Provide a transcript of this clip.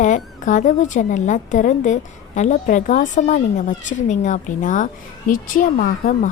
கதவு ஜன்னல்லாம் திறந்து நல்லா பிரகாசமாக நீங்கள் வச்சுருந்தீங்க அப்படின்னா நிச்சயமாக.